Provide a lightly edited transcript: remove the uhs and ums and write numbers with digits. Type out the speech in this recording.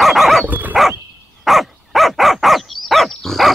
(no speech)